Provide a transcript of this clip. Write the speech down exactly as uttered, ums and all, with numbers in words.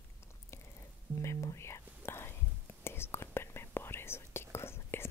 Memoria. Ay, discúlpenme por eso, chicos. Es